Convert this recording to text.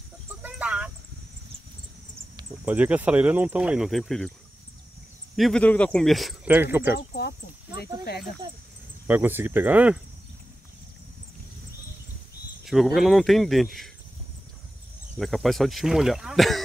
Eu tô dentro da água. Pode ver que as traíras não estão aí, não tem perigo. E o Vitor que tá com medo? Pega que eu pego. O copo, daí tu pega. Vai conseguir pegar? Te preocupa que ela não tem dente. Ela é capaz só de te molhar.